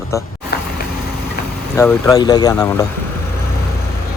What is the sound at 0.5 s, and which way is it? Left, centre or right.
Vehicle, left.